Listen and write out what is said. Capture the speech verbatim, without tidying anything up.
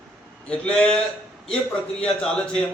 એટલે એ પ્રક્રિયા ચાલે છે.